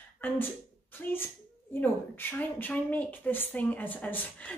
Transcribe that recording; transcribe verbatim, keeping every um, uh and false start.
And please, you know, try, try and make this thing as, as